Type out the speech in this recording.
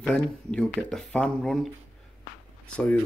Then you'll get the fan run. So you'll